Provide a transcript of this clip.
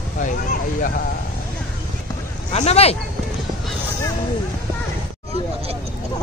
Hai, aiya. Mana, bai?